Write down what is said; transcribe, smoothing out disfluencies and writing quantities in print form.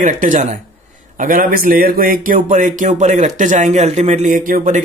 रखते जाना है। अगर आप इस लेयर को एक के ऊपर एक के ऊपर एक रखते जाएंगे, अल्टीमेटली एक के ऊपर एक।